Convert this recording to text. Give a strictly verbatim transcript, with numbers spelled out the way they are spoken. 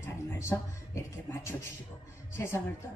다니면서 이렇게 맞춰주시고 세상을 떠.